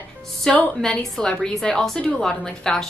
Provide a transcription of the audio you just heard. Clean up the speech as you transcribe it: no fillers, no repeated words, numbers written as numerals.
So many celebrities. I also do a lot in like fashion.